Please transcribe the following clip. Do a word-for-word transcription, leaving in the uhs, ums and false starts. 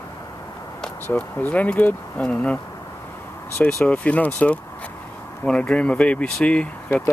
So, is it any good? I don't know. Say so if you know so. When I Dream of A B C, got that.